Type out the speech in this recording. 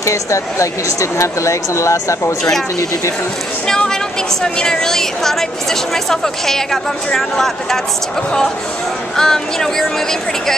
Case that like you just didn't have the legs on the last lap, or was there anything you did differently? No, I don't think so. I mean, I really thought I positioned myself okay. I got bumped around a lot, but that's typical. You know, we were moving pretty good.